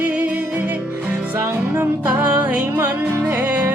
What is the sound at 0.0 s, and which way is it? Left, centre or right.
Music, right.